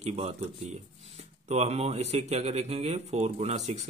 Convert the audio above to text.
की बात होती है। तो हम इसे क्या लिखेंगे, 4 गुना 6।